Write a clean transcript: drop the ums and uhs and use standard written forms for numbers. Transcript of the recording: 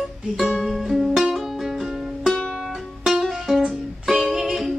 Be.